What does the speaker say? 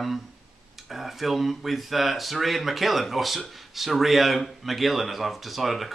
Film with Sir Ian McKellen, or Sir Rio McGillen, as I've decided to